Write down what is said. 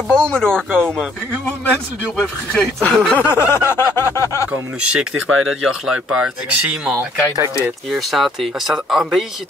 Bomen doorkomen. Hoeveel mensen die op heeft gegeten. We komen nu sick dicht bij dat jachtluipaard. Ik zie hem al. Kijk dit. Hier staat hij. Hij staat een beetje